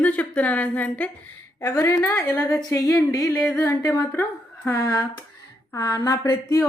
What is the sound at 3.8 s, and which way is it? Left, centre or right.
Speech, left.